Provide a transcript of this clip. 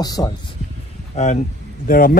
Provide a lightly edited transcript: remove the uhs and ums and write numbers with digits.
Sites. And there are